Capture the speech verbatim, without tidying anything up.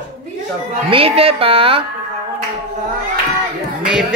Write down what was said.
מי זה בא? מי